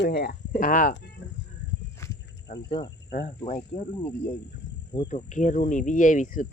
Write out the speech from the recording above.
હે. હા. આમ જો, તું અહીં ક્યારું ની આવી? હું તો કેરુની વી આવી છું.